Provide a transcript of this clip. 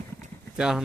Тягне.